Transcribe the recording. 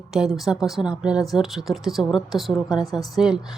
त्या दिवसापासून आपल्याला जर चतुर्थीचं व्रत सुरू करायचं असेल.